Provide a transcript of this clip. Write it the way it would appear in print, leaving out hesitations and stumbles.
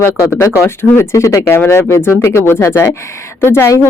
বা কতটা কষ্ট হচ্ছে সেটা ক্যামেরার পেছন থেকে বোঝা যায়। তো যাই হোক।